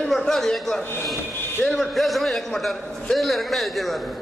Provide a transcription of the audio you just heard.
செயல்பட்டால் அது இயக்குவார். செயல்பட்டு பேசணும் இயக்க மாட்டார். செயலில் இறங்கினா இயக்கிடுவார்.